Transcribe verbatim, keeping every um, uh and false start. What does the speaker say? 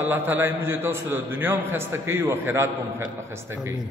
الله تعالی موږ تاسو د دنیا هم ښایسته کوي او آخرت هم ښایسته کوي.